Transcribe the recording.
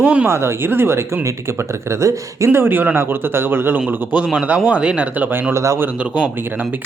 June மாதம் இறுதி வரைக்கும் நீட்டிக்கப்பட்டிருக்கிறது. இந்த வீடியோவில் நான் கொடுத்த தகவல்கள் உங்களுக்கு போதுமானதாகவும் அதே நேரத்தில் பயனுள்ளதாகவும் இருந்திருக்கும் அப்படிங்கிற நம்பிக்கை.